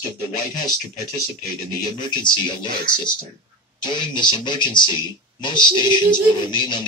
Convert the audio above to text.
Of the White House to participate in the emergency alert system. During this emergency, most stations will remain on.